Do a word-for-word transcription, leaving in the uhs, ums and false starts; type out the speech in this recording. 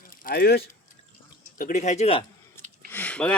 आयुष, ककडी खायची का? बघा.